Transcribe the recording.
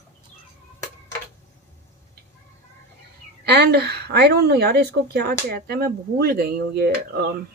And I don't know यार इसको क्या कहते हैं, मैं भूल गई हूँ ये।